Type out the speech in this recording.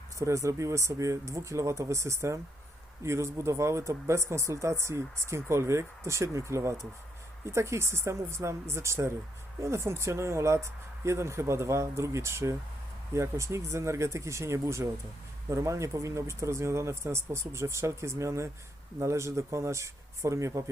Które zrobiły sobie 2 kW system i rozbudowały to bez konsultacji z kimkolwiek do 7 kW. I takich systemów znam ze 4. I one funkcjonują lat, jeden chyba dwa, drugi trzy. I jakoś nikt z energetyki się nie burzy o to. Normalnie powinno być to rozwiązane w ten sposób, że wszelkie zmiany należy dokonać w formie papierowej.